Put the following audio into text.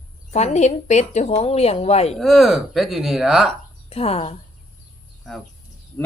ฝันเห็นเป็ดเจ้าของเลี้ยงไว้ เออ เป็ดอยู่นี่ล่ะ ค่ะ ครับ